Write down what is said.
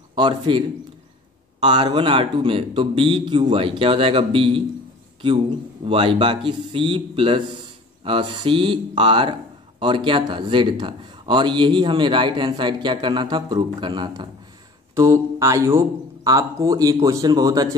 और फिर R1 R2 में तो BQY क्या हो जाएगा, BQY, बाकी C plus C R और क्या था, Z था। और यही हमें right hand side क्या करना था, प्रूव करना था। तो I hope आपको ये क्वेश्चन बहुत अच्छे।